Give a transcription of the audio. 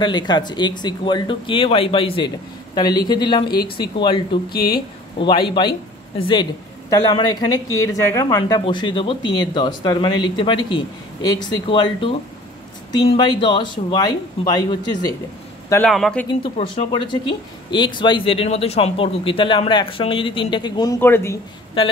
লেখা আছে x equal to k y by z। তাহলে লিখে দিলাম x equal to k y by z। তাহলে আমরা এখানে কে এর জায়গা মানটা বসিয়ে দেবো 3-এর 10। তার মানে লিখতে পারি কি, x equal to 3/10 Y by হচ্ছে জেড। তাহলে আমাকে কিন্তু প্রশ্ন করেছে কি, এক্স ওয়াই জেডের মধ্যে সম্পর্ক কি? তাহলে আমরা একসঙ্গে যদি তিনটাকে গুণ করে দিই, তাহলে।